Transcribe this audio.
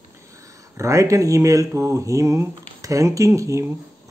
Write an email to him thanking him.